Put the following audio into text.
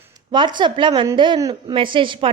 வாட்ஸ்அப்பில் வந்து மெசேஜ்.